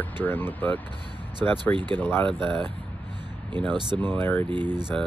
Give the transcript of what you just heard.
In the book. So that's where you get a lot of the, you know, similarities.